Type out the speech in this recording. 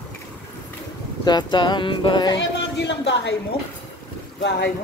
Tatambay. Sa MRG lang bahay mo? Bahay mo?